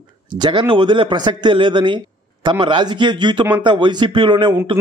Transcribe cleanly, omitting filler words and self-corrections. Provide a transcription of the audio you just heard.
జగన్ను వదిలే ప్రసక్తే లేదని, తమ రాజకీయ జీవితమంతా వైసీపీలోనే ఉంటుంది.